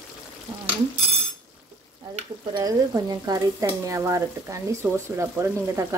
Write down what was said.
காணும். அதுக்கு பிறகு கொஞ்சம் கறித்தன்மையாக வாரத்துக்காண்டி சோஸ் விட போகிறோம். நீங்கள் தக்காளி.